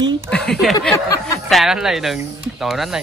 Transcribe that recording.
Xa đánh ly đừng tội đánh ly.